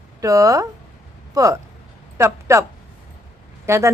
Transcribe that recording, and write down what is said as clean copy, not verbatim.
ट प, टपटप. त्यानंतर.